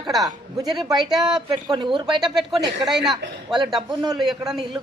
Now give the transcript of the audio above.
అక్కడ గుజరి బయట పెట్టుకొని, ఊరు బయట పెట్టుకొని, ఎక్కడైనా వాళ్ళ డబ్బున్నోళ్ళు ఎక్కడైనా ఇల్లు.